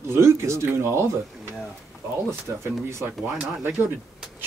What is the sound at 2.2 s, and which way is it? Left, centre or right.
Speech, right.